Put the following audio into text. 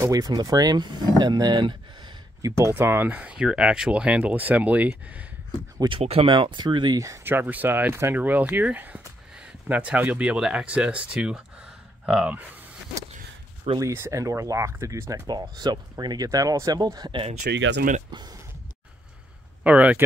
Away from the frame, and then you bolt on your actual handle assembly, which will come out through the driver's side fender well here. And that's how you'll be able to access to release and or lock the gooseneck ball. So we're gonna get that all assembled and show you guys in a minute. All right,